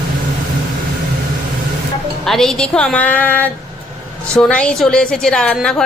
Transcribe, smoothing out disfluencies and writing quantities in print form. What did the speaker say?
আর এই দেখো আমার সোনাই চলে এসেছে রান্নাঘর।